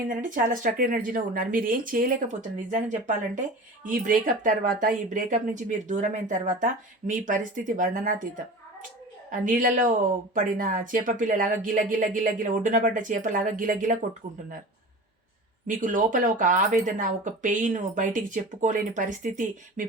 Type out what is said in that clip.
ఏంటంటే చాలా స్ట్రక్ ఎనర్జీలో ఉన్నారు. మీరు ఏం చేయలేకపోతున్నారు. నిజంగా చెప్పాలంటే ఈ బ్రేకప్ తర్వాత, ఈ బ్రేకప్ నుంచి మీరు దూరమైన తర్వాత మీ పరిస్థితి వర్ణనాతీతం. నీళ్ళలో పడిన చేప పిల్లలాగా గిల గిల గిల గిల ఒడ్డున పడ్డ చేపలాగా గిలగిల కొట్టుకుంటున్నారు. మీకు లోపల ఒక ఆవేదన, ఒక పెయిన్, బయటికి చెప్పుకోలేని పరిస్థితి. మీ